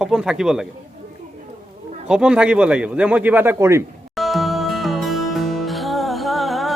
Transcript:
সপোন থাকিব লাগে, সপোন থাকিব লাগিব যে মই কিবা এটা কৰিম।